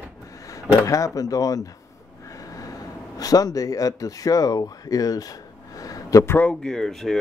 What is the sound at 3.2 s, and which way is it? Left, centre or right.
Speech, left.